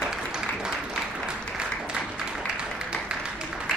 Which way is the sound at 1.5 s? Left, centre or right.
Centre.